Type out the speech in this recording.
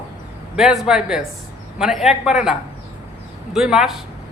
Batch by batch, মানে একবারে না, 2 মাস।